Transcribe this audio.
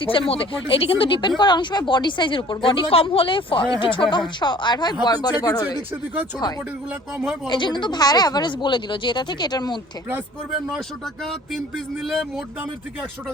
এর মধ্যে। এটা কিন্তু ডিপেন্ড করে অনেক সময় বডি সাইজের উপর। বডি কম হলে একটু ছোট আর হয়, বডি বড় হলে এদিক সেদিক হয়, ছোট বডির গুলা কম হয়, বড় এই জন্য কিন্তু ভাইরা এভারেজ বলে দিল যে এটা থেকে এটার মধ্যে। প্রাইস পড়বে 900 টাকা। 3 পিস নিলে মোট দামের থেকে 100 টাকা।